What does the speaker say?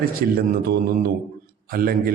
വിചാരിച്ചില്ലെന്ന് തോന്നുന്നു. അല്ലെങ്കിൽ.